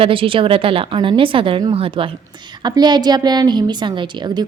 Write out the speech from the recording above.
एकादशीच्या व्रताला अनन्यसाधारण महत्त्व आहे. आपली आजी आपल्याला नेहमी सांगायची, अगदी.